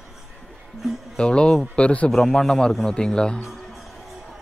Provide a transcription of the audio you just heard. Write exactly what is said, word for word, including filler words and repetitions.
எவ்வளோ பெருசு பிரம்மாண்டமாக இருக்குன்னு பார்த்தீங்களா.